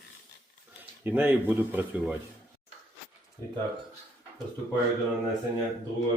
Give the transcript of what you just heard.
І нею буду працювати. І так, приступаю до нанесення другого.